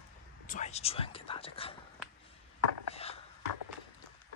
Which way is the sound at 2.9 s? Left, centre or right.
Centre.